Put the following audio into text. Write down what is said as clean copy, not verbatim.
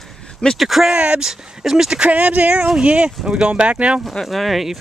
Mr. Krabs! Is Mr. Krabs there? Oh, yeah. Are we going back now? All right.